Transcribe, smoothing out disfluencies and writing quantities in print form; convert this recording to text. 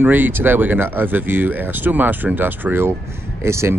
Today we're going to overview our SteelMaster Industrial SM